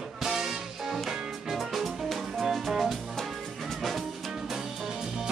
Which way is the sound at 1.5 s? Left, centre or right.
Centre.